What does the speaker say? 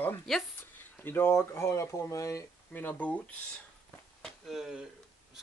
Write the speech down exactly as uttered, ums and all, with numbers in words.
Yes. Idag har jag på mig mina boots. Eh,